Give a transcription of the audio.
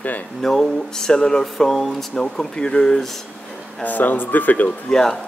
No cellular phones, no computers. Sounds difficult. Yeah.